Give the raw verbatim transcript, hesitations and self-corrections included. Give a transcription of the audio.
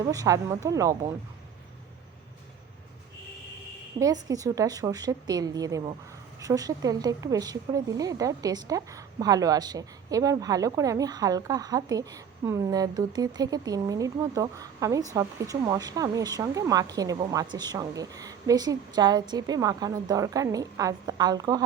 দেবো স্বাদ মতো লবণ। বেশ কিছুটা সর্ষের তেল দিয়ে দেবো। সর্ষের তেলটা একটু বেশি করে দিলে এটা টেস্টটা ভালো আসে। এবার ভালো করে আমি হালকা হাতে দু থেকে তিন মিনিট মতো আমি সব কিছু মশলা আমি এর সঙ্গে মাখিয়ে নেব মাছের সঙ্গে। বেশি চেপে মাখানোর দরকার নেই। আর আলকো।